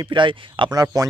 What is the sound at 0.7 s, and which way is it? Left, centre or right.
Speech, right.